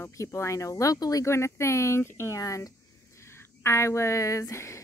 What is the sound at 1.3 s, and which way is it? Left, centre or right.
A woman's voice, left.